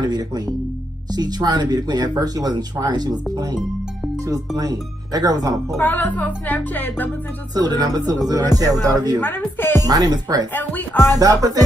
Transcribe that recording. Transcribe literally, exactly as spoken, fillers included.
To be the queen. She trying to be the queen. At first, she wasn't trying. She was playing. She was playing. That girl was on a pole. Follow us on Snapchat, The Potential Two, the number two, because we're gonna chat with all of you. My name is Kate. My name is Press. And we are The Potential.